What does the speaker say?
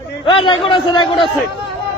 Record আছে, record আছে।